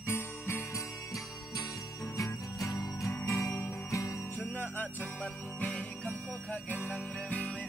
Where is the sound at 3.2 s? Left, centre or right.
Left.